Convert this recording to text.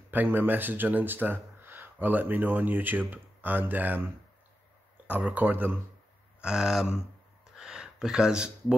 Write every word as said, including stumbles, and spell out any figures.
Ping me a message on Insta or let me know on YouTube, and um, I'll record them. Um, because